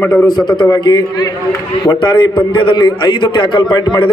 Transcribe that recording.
ಅವರು ಸತತವಾಗಿ ಒಟ್ಟಾರೆ ಈ ಪಂದ್ಯದಲ್ಲಿ 5 ಟ್ಯಾಕಲ್ ಪಾಯಿಂಟ್ ಮಾಡಿದರೆ.